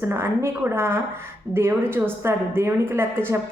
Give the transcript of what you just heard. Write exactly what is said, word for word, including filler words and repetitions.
అన్నీ కూడా దేవుడు చూస్తాడు. దేవునికి లెక్క చెప్ప.